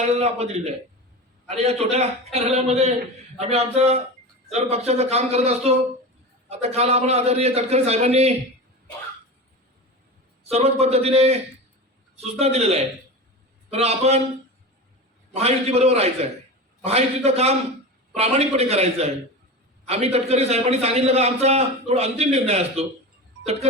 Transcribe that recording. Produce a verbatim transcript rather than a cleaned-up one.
कार्यालयाला आपण दिलेलं आहे आणि या छोट्या कार्यालयामध्ये आम्ही आमचं सर्व पक्षाचं काम करत असतो. आता काल आम्हाला आदरणीय तटकरे साहेबांनी सर्वच पद्धतीने सूचना दिलेल्या आहे, तर आपण महायुतीबरोबर राहायचं आहे, महायुतीचं काम प्रामाणिकपणे करायचं आहे. आम्ही तटकरे साहेबांनी सांगितलं का आमचा तो अंतिम निर्णय असतो. तटकरे.